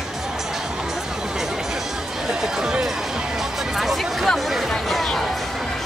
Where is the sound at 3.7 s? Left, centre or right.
Centre.